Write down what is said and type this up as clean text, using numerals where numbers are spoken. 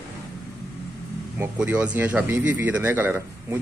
Uma curiosinha já bem vivida, né, galera? Muito.